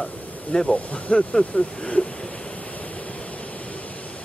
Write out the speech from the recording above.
ネボ。